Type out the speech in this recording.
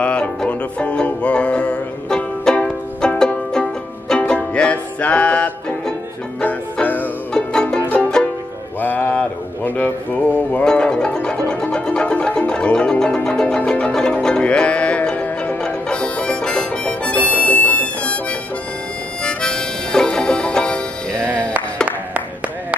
A wonderful world. Yes, I think to myself, what a wonderful world. Oh, yeah. Yeah.